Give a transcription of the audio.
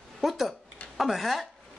What the? I'm a hat?